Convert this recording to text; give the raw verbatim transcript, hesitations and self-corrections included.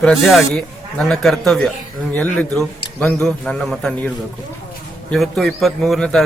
ಪ್ರಜೆಯಾಗಿ ನನ್ನ ಕರ್ತವ್ಯ, ನಾನು ಎಲ್ಲಿದ್ರು ಬಂದು ನನ್ನ ಮತ ನೀಡಬೇಕು. ಇವತ್ತು ಇಪ್ಪತ್ತ್ಮೂರನೇ ತಾರೀಕು.